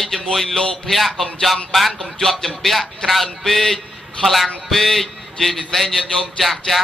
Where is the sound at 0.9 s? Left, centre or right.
Centre.